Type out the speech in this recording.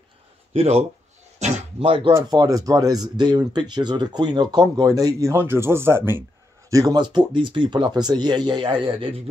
You know, my grandfather's brothers, they're in pictures of the Queen of Congo in the 1800s. What does that mean? You must put these people up and say, yeah, yeah, yeah, yeah.